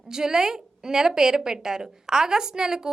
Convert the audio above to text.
July నెల పేరు పెట్టారు. ఆగస్ట్ నెలకు.